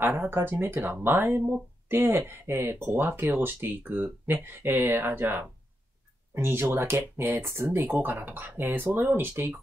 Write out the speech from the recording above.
あらかじめっていうのは前もって、小分けをしていく。ね、じゃあ、2錠だけ、包んでいこうかなとか、そのようにしていく。